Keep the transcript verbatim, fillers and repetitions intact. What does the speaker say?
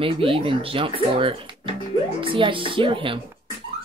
Maybe even jump for it. See, I hear him.